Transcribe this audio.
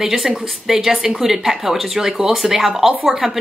They just included Petco, which is really cool. So they have all four companies.